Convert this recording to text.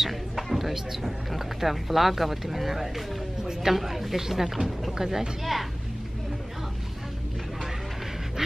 То есть там как-то влага вот именно. Там, даже не знаю, как показать.